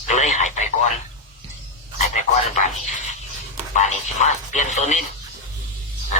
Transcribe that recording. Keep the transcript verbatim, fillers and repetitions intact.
ก็เลยหายไปก่อน หายไปก่อนบานนี้ บานนี้สิมาเปลี่ยนตัวนี้